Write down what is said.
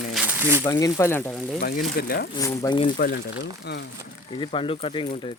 దీన్ని బంగినపల్లి అంటారండి. బంగినపల్లి. బంగినపల్లి అంటారు. ఇది పండు కటింగ్ ఉంటుంది.